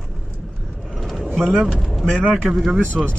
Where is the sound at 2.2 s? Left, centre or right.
Right.